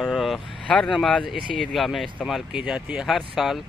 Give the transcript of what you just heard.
हर नमाज इसी ईदगाह में इस्तेमाल की जाती है हर साल।